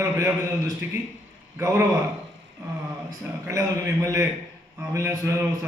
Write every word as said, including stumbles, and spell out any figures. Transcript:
ప్రజాప్రతినిధుల దృష్టికి గౌరవ ఆ, స- కళ్యాణదుర్గం ఎమ్మెల్యే అమిలినేని సురేంద్రబాబు.